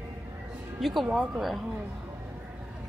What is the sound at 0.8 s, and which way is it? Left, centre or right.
Speech, centre.